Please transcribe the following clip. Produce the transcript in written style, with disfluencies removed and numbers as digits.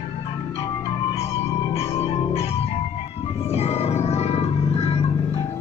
(no speech)